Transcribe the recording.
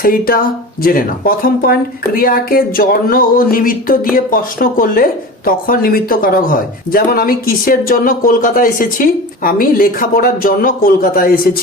সেইটা জেনে নাও। প্রথম পয়েন্ট, ক্রিয়াকে জন্য ও নিমিত্ত দিয়ে প্রশ্ন করলে তখন নিমিত্তকারক হয়। যেমন আমি কিসের জন্য কলকাতায় এসেছি? আমি লেখাপড়ার জন্য কলকাতায় এসেছি।